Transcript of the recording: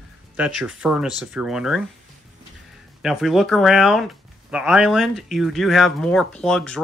That's your furnace, if you're wondering. Now, if we look around the island, you do have more plugs.